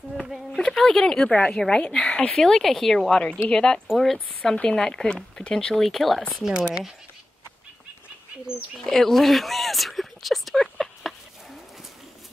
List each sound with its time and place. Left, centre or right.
0.2 s a sound: centre
0.6 s speech: centre
1.3 s a woman's voice: left
1.6 s a woman's voice: centre
2.3 s speech: centre
3.8 s speech: centre
4.5 s speech: centre
6.5 s speech: centre
8.8 s speech: centre